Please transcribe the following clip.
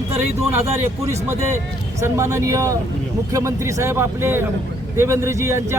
तरी 2019मध्ये सन्माननीय मुख्यमंत्री साहेब आपले देवेंद्रजी यांच्या.